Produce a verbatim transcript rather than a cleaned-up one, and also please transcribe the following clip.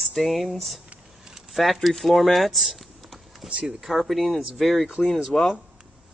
Stains, factory floor mats. See, the carpeting is very clean as well.